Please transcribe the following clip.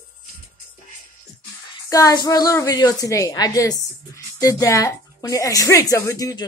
Guys, for a little video today, I just did that when your ex breaks up with you.